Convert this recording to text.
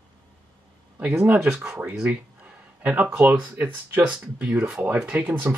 Like, isn't that just crazy? And up close, it's just beautiful. I've taken some